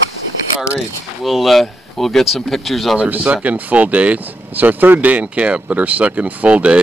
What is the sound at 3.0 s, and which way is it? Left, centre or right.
Speech, right.